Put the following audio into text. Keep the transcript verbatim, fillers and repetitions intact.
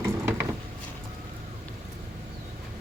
(no speech)